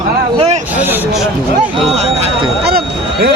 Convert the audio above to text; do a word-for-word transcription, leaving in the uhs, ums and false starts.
আরে।